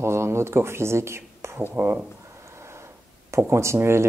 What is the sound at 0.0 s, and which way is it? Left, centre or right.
Speech, right.